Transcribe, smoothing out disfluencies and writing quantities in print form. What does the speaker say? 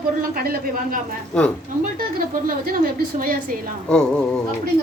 பொருள்லாம் கடையில் போய் வாங்காம நம்மள்ட்ட இருக்கிற பொருளை வச்சு நம்ம எப்படி சுவையா செய்யலாம் ஓ ஓ ஓ அப்படிங்கிற.